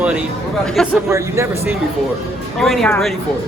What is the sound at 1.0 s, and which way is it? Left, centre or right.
Speech, centre.